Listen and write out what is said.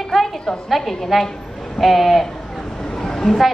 解決をしなきゃいけない。ミサイ